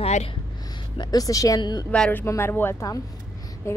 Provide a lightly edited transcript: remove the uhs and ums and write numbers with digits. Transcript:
Már összes ilyen városban már voltam. Még